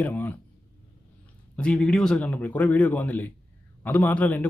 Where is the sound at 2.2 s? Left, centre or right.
Left.